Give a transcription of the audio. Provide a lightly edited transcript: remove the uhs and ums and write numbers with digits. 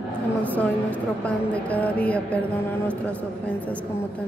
Danos hoy nuestro pan de cada día, perdona nuestras ofensas como también